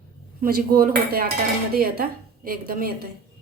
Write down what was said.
म्हणजे गोल होतं आहे आकारामध्ये, आता एकदम येत आहे.